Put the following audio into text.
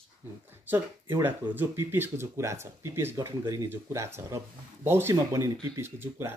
Sir, एउटा कुरो जो पिपिएसको जो कुरा छ, पिपिएस गठन गरिने जो कुरा छ र बाउसीमा बनिने पिपिएसको जो कुरा।